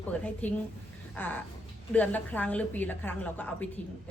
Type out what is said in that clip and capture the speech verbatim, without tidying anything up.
เปิดให้ทิ้งอ่าเดือนละครั้งหรือปีละครั้งเราก็เอาไปทิ้ง